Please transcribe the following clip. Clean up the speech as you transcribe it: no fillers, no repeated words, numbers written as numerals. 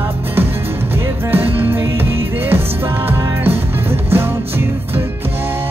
You've given me this far, but don't you forget.